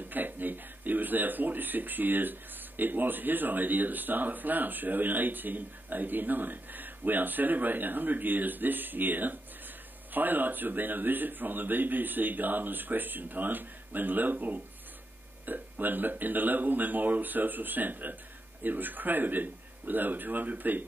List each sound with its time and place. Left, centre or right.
0.1 s speech: right